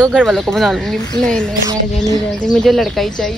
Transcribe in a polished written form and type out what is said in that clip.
तो घर वालों को बना लूंगी। नहीं नहीं, मैं नहीं रहती, मुझे लड़का ही चाहिए।